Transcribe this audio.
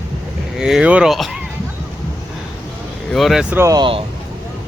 ಇವ್ರ ಹೆಸರು.